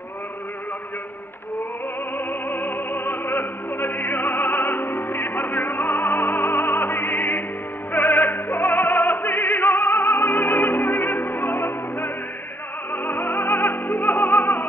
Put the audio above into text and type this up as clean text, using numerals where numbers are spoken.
Parlami ancor come dianzi parlavi, e quasi il suon della tua.